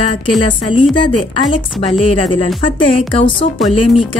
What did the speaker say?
Que la salida de Alex Valera del Al-Fateh causó polémica.